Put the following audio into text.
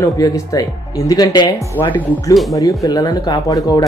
ఉపయోగిస్తాయి, ఎందుకంటే వాటి గుడ్లు మరియు పిల్లలను కాపాడుకోవడానికి.